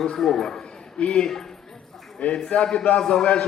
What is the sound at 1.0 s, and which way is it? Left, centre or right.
Speech, left.